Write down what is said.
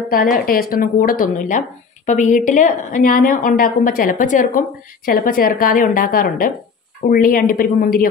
ടേസ്റ്റൊന്നും കൂടത്തൊന്നുമില്ല. ഇപ്പോൾ വീട്ടിൽ ഞാൻ ഉണ്ടാക്കുമ്പോൾ ചിലപ്പോൾ ചേർക്കും, ചിലപ്പോൾ ചേർക്കാതെ ഉണ്ടാക്കാറുണ്ട്. ഉള്ളി, അണ്ടിപ്പരിപ്പ്, മുന്തിരി.